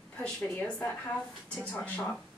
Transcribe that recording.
Push videos that have TikTok Shop.